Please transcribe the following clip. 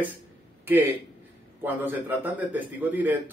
Es que cuando se tratan de testigos directos,